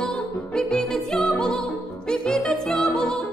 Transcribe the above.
Пепита дьявола, Пепита дьявола.